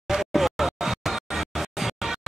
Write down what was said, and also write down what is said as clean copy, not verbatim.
(no speech)